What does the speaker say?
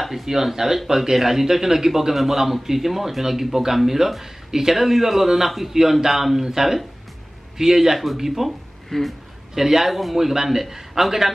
Afición, ¿sabes? Porque Rayito es un equipo que me mola muchísimo, es un equipo que admiro. Y ser el ídolo de una afición tan, ¿sabes?, fiel a su equipo, sería algo muy grande. Aunque también